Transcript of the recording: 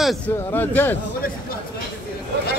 راه داز.